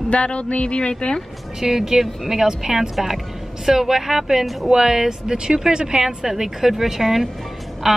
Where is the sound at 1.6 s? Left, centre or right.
Centre.